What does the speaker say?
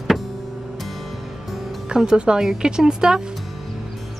Comes with all your kitchen stuff.